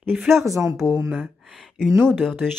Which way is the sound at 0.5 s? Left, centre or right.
Right.